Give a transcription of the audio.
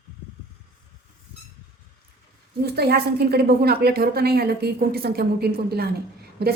नुसतं ह्या संख्येकडे बघून आपल्याला ठरवता नाही आलं की कोणती संख्या मोठी आणि कोणती लहान आहे. मग.